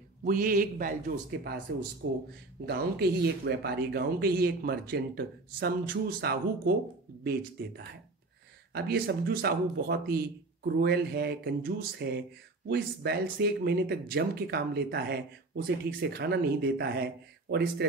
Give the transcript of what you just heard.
वो ये एक बैल जो उसके पास है उसको गांव के ही एक व्यापारी, गांव के ही एक मर्चेंट समझू साहू को बेच देता है। अब ये समझू साहू बहुत ही क्रूएल है, कंजूस है। वो इस बैल से एक महीने तक जम के काम लेता है, उसे ठीक से खाना नहीं देता है और इस तरह।